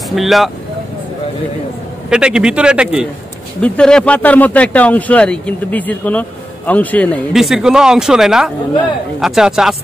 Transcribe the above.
বিসমিল্লাহ। এটা কি ভিতরে? এটা কি ভিতরে পাতার মতো একটা অংশ আর, কিন্তু বিচির কোনো অংশই নাই। বিচির কোনো অংশ নাই না? আচ্ছা আচ্ছা।